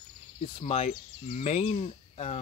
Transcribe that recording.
Is my main